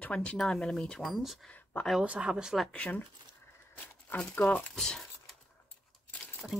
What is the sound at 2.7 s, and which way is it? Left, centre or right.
Speech, left.